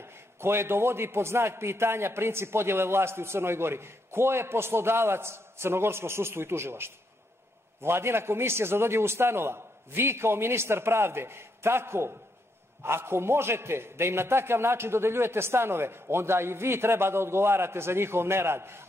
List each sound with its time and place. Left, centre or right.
0.0 s a man's voice: right